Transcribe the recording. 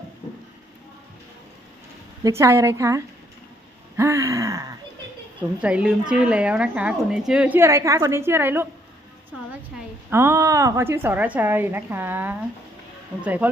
เด็กชายอะไรคะ สงสัยลืมชื่อแล้วนะคะ คนนี้ชื่ออะไรคะ คนนี้ชื่ออะไรลูก สรชัย อ๋อเขาชื่อสรชัยนะคะ สงสัยเขา